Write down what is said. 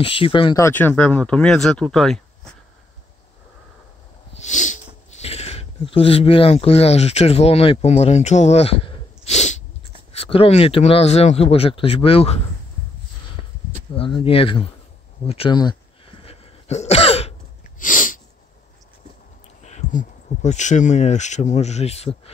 Pamiętacie na pewno to miedzę tutaj, które zbierałem, kojarzę, czerwone i pomarańczowe. Skromnie tym razem, chyba że ktoś był, ale nie wiem, zobaczymy. Popatrzymy jeszcze, może się.